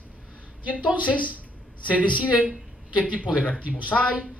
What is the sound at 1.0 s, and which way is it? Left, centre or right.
Speech, left.